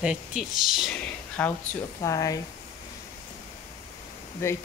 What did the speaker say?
They teach how to apply the.